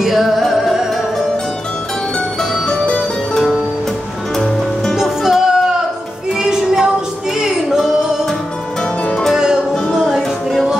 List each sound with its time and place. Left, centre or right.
0.0 s music: centre
3.3 s music: centre
4.9 s music: centre
9.3 s music: centre